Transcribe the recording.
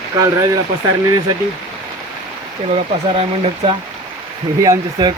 काल राहिलेला पसार नेण्यासाठी. ते बघा, पसारा आहे मंडपचा. हे आमचे.